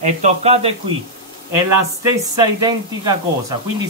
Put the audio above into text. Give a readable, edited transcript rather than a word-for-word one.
E toccate qui, è la stessa identica cosa, quindi.